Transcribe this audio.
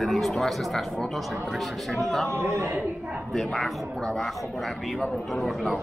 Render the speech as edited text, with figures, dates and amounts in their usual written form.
Tenéis todas estas fotos en 360, debajo, por abajo, por arriba, por todos los lados.